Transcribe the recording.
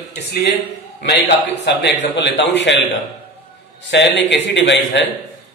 इसलिए मैं एक आपके सामने एग्जांपल लेता हूं सेल का। सेल एक ऐसी डिवाइस है।